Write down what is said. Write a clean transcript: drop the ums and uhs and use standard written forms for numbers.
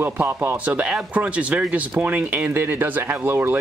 Will pop off. So the ab crunch is very disappointing, and then it doesn't have lower leg.